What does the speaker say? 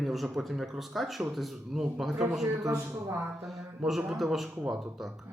Вже потім як розкачуватись, ну, багатьом може Трохи бути важкувато. Може бути важкувато, так.